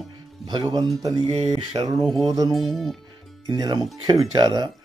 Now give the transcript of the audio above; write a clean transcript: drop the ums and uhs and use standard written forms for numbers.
ಭಗವಂತನಿಗೆ ಶರಣು ಹೋದನು. ಇಂದಿನ ಮುಖ್ಯ ವಿಚಾರ.